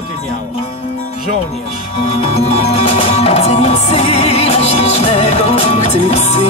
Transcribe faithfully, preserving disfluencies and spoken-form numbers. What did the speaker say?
Miał. Żołnierz. Chcę mieć syna ślicznego, chcę mieć syna.